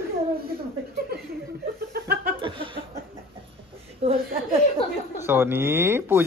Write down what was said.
Soni Puja.